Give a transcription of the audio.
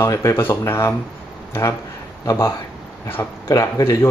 เราเนี่ยไปผสมน้ำนะครับ ระบายนะครับ กระดาษมันก็จะย่น